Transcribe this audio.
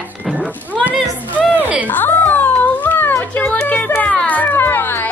What is this? Oh, look! Would you look at that?